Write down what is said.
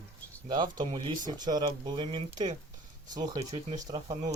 Да, в тому лісі вчора були мінти. Слухай, чуть не штрафанули.